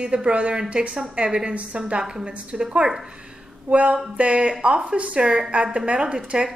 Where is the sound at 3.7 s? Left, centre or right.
Right; by 6.5 s centre.